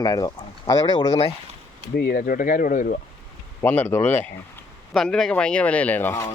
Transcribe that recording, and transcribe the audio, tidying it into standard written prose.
ഉണ്ടായിരുന്നു. അതെവിടെ കൊടുക്കുന്നേ? ഇത് ഈരാറ്റുപേട്ടക്കാർ ഇവിടെ വരുവാ. വന്നെടുത്തോളൂ അല്ലേ? തണ്ടിനൊക്കെ ഭയങ്കര വിലയല്ലായിരുന്നോ?